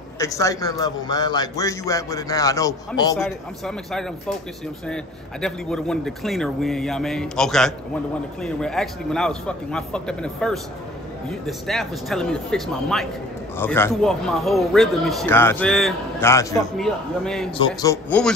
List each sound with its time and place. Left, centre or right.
0.2 s a man's voice: centre